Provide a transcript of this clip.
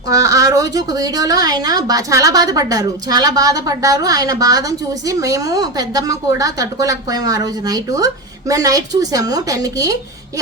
ఆ రోజు ఒక వీడియోలో ఆయన చాలా బాధపడ్డారు, చాలా బాధపడ్డారు. ఆయన బాధను చూసి మేము పెద్దమ్మ కూడా తట్టుకోలేకపోయాము. ఆ రోజు నైటు మేము నైట్ చూసాము 10కి.